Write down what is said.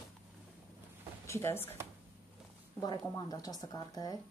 Citesc. Vă recomand această carte.